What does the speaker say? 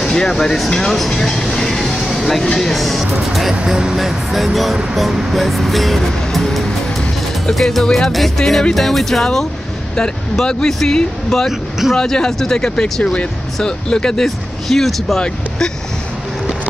Yeah, but it smells like this. Protégeme, Señor, con tu espíritu. Okay, so we have this thing every time we travel that bug we see, bug Roger has to take a picture with. So look at this huge bug.